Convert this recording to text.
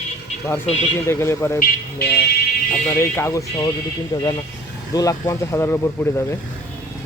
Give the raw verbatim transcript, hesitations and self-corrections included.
Version two কিনতে গেলে পরে আপনার এই কাগজ সহ যদি কিনতে যান দু লাখ পঞ্চাশ হাজারের উপর পড়ে যাবে।